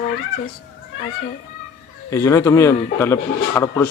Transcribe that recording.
আছে। এই জন্যই তুমি তাহলে আরও।